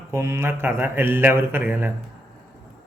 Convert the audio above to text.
കൊന്ന കഥ എല്ലാവർക്കും അറിയാമല്ലേ?